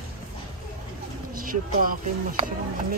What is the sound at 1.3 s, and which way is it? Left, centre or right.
Speech, right.